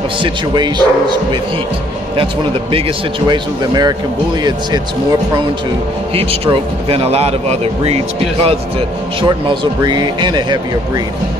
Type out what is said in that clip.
Of situations with heat. That's one of the biggest situations with the American Bully. It's more prone to heat stroke than a lot of other breeds because it's a short muzzle breed and a heavier breed.